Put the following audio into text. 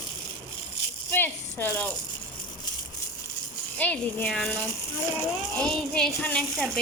পেশ সরাও, এইদিকে আনো। এই যে এখানে একটা।